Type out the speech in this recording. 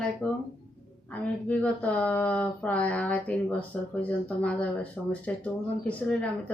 আলাইকুম। আমি বিগত প্রায় 2.5-3 বছর পর্যন্ত মাজার সমস্যা একটু ওজন কিছু আমি তো।